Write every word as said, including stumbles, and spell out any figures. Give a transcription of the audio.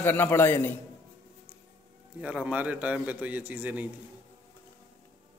करना पड़ा या नहीं? यार, हमारे टाइम पे तो ये चीज़ें नहीं थी।